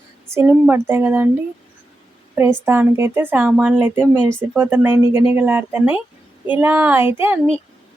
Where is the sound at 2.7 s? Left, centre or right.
Centre.